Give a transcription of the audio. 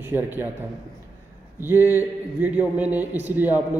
Share किया था। ये वीडियो मैंने इसलिए आप लोग।